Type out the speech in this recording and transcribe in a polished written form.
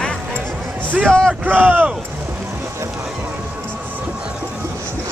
CR Crow!